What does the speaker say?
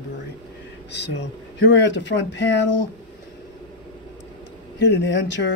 So here we're at the front panel. Hit an enter.